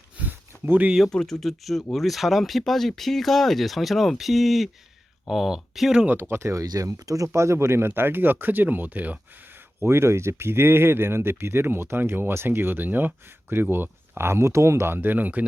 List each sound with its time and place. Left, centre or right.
0.2 s a sound: right
0.9 s speech: centre
6.1 s speech: right
9.8 s speech: right